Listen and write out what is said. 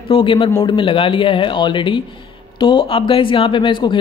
Pro gamer mode में लगा लिया है ऑलरेडी। तो अब गाइस यहाँ पे मैं इसको